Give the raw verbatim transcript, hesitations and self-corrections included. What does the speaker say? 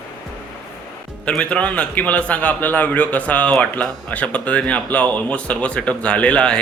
तर मित्रांनो, नक्की मला सांगा आपल्याला हा व्हिडिओ कसा वाटला. अशा पद्धतीने आपला ऑलमोस्ट सर्व सेटअप झालेला आहे.